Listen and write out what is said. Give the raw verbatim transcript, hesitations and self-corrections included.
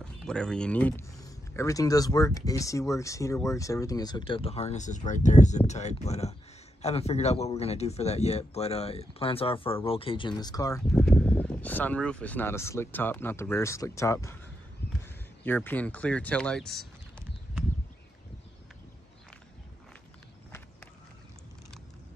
Whatever you need. Everything does work. A C works, heater works, everything is hooked up. The harness is right there, zip tied, but uh, haven't figured out what we're gonna do for that yet. But uh, plans are for a roll cage in this car. Sunroof is not a slick top, not the rare slick top. European clear taillights.